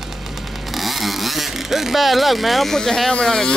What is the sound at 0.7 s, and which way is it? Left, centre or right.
Vehicle, centre.